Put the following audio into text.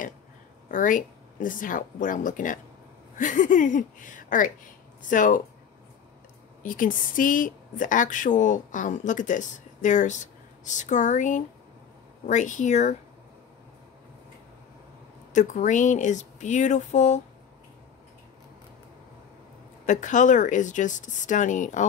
All right, this is what I'm looking at. All right, so you can see the actual, look at this. There's scarring right here. The grain is beautiful. The color is just stunning. Oh.